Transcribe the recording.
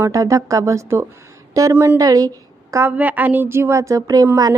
मोठा धक्का बसतो. तर मंडळी, काव्या आणि जीवाचं प्रेम.